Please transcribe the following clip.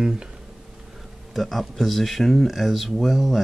The up position as well.